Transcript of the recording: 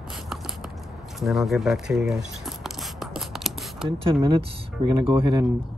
And then I'll get back to you guys. In 10 minutes, we're gonna go ahead and